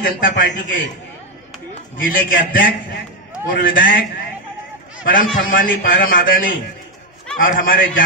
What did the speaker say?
जनता party के जिले के अध्यक्ष, पूर्व विधायक, परम सम्मानी परम आदरणीय और हमारे।